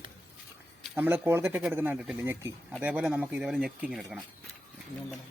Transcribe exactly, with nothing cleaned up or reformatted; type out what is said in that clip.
നമ്മൾ കോൾഗറ്റൊക്കെ എടുക്കുന്ന കണ്ടിട്ടില്ലേ, ഞെക്കി. അതേപോലെ നമുക്ക് ഇതേപോലെ ഞെക്കി ഇങ്ങനെ എടുക്കണം.